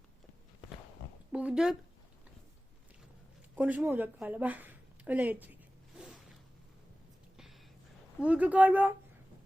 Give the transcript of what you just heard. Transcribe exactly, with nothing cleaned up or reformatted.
Bu video konuşma olacak galiba. Öyle geçecek. Bu video galiba.